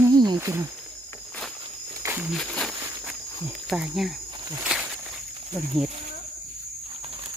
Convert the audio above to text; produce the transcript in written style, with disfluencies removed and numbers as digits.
ไงพี่น้อง นี่ปลาเนี่ย เบิ่งเห็ด